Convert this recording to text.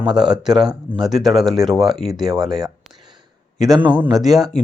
ಗ್ರಾಮದ ಹತ್ತಿರ ನದಿ ದಡದಲ್ಲಿರುವ ಈ ದೇವಾಲಯ. ಇದನ್ನು ನದಿಯ.